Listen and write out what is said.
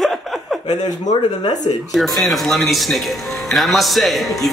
And there's more to the message. You're a fan of Lemony Snicket, and I must say, you've